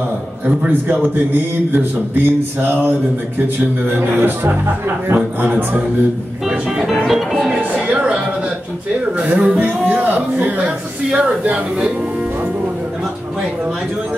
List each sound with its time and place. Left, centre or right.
0.5 s speech: right
3.9 s speech: right
7.1 s music: centre
9.2 s speech: right